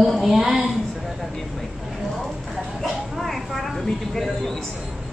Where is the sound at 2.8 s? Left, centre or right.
Centre.